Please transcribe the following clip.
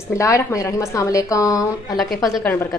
बिस्मिल्लाहिर्रहमानिर्रहीम। अस्सलाम वालेकुम। अल्लाह के फज़ल करम बरकत।